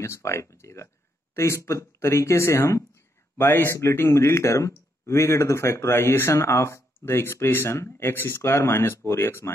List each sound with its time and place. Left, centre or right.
0.0 s speech: left